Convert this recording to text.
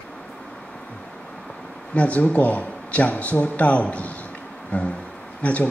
那如果讲说道理，那就。